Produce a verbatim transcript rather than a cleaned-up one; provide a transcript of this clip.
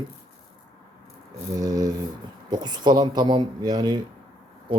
Ee, dokusu falan tamam yani.